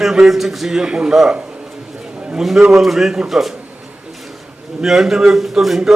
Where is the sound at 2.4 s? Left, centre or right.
Centre.